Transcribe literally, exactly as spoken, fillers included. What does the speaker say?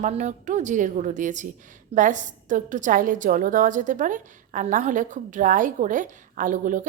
সামান্য একটু জিরের গুঁড়ো দিয়েছি, ব্যাস। তো একটু চাইলে জলও দেওয়া যেতে পারে, আর না হলে খুব ড্রাই করে আলুগুলোকে।